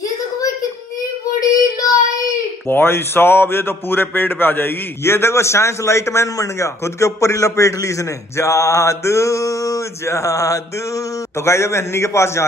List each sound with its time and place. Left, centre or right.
1.8 s child singing: left
2.7 s a man's voice: left